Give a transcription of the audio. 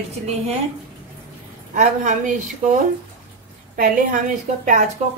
मिर्च ली है। अब हम इसको पहले हम इसको प्याज को।